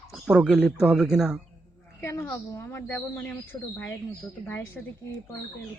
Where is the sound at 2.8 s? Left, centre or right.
Centre.